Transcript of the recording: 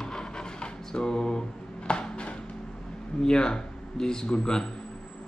So yeah, this is good one.